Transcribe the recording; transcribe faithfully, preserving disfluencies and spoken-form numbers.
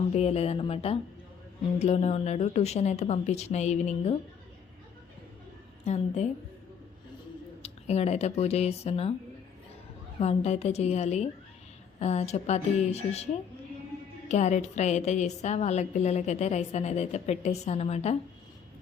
పంపించలేదన్నమాట, ఇంట్లోనే ఉన్నాడు. ట్యూషన్ అయితే పంపించిన ఈవినింగ్, అంతే. ఇక్కడైతే పూజ చేస్తున్నా, వంట అయితే చేయాలి. చపాతీ చేసేసి క్యారెట్ ఫ్రై అయితే చేస్తా. వాళ్ళకి పిల్లలకైతే రైస్ అనేది అయితే పెట్టేస్తాను అనమాట.